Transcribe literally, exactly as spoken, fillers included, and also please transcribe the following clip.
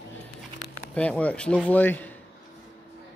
Paintwork's lovely.